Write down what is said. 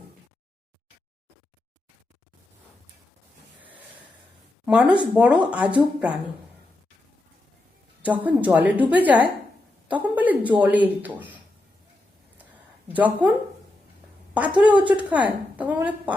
মানুষ বড় আজব প্রাণী। যখন জলে ডুবে যায় তখন বলে জলের দোষ, যখন পাথরে হোঁচট খায় তখন বলে।